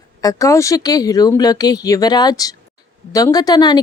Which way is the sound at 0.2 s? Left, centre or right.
Centre.